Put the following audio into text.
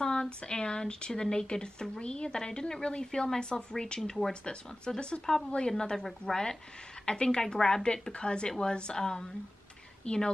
And to the Naked 3 that I didn't really feel myself reaching towards this one. So this is probably another regret. I think I grabbed it because it was, you know,